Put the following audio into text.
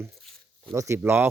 รถ10 ล้อ